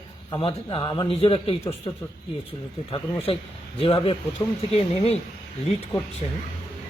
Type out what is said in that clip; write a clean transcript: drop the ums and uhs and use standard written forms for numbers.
আমার নিজের একটা ইতস্তত ইয়ে ছিল, কিন্তু ঠাকুরমশাই যেভাবে প্রথম থেকে নেমেই লিড করছেন।